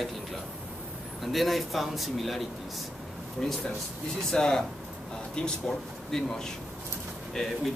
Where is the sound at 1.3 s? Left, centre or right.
Centre.